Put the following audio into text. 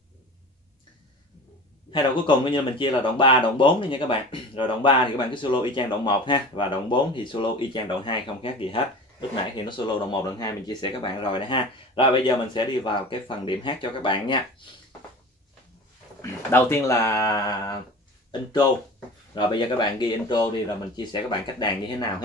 Hai đoạn cuối cùng coi như mình chia là đoạn 3, đoạn 4 đi nha các bạn. Rồi đoạn 3 thì các bạn cứ solo y chang đoạn 1 ha, và đoạn 4 thì solo y chang đoạn 2, không khác gì hết. Lúc nãy thì nó solo đoạn 1, đoạn 2 mình chia sẻ các bạn rồi đó ha. Rồi bây giờ mình sẽ đi vào cái phần điểm hát cho các bạn nha. Đầu tiên là intro. Rồi bây giờ các bạn ghi intro đi, rồi mình chia sẻ các bạn cách đàn như thế nào.